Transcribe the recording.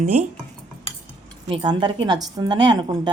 మీకు అందరికీ నచ్చుతుందనే అనుకుంటా.